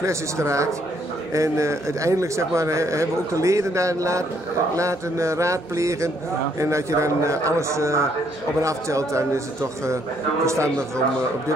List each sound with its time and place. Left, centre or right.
0.0 s speech: right
10.4 s speech: right